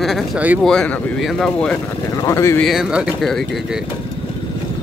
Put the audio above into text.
Esa ahí buena, vivienda buena, que no es vivienda de que.